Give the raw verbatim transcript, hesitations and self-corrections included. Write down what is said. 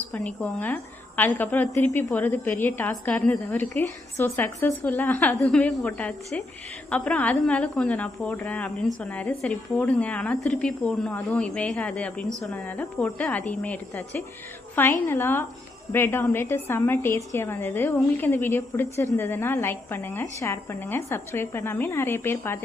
பண்ணிக்கோங்க. அதுக்கப்புறம் திருப்பி போகிறது பெரிய டாஸ்க்காக இருந்தது அவருக்கு. ஸோ சக்ஸஸ்ஃபுல்லாக அதுவுமே போட்டாச்சு. அப்புறம் அது மேலே கொஞ்சம் நான் போடுறேன் அப்படின்னு சொன்னார். சரி போடுங்க, ஆனால் திருப்பி போடணும், அதுவும் வேகாது அப்படின்னு சொன்னதுனால போட்டு அதையுமே எடுத்தாச்சு. ஃபைனலாக ப்ரெட் ஆம்லேட்டு செம்ம டேஸ்டியாக வந்தது. உங்களுக்கு இந்த வீடியோ பிடிச்சிருந்ததுன்னா லைக் பண்ணுங்கள், ஷேர் பண்ணுங்கள், சப்ஸ்கிரைப் பண்ணாமே நிறைய பேர் பார்த்து.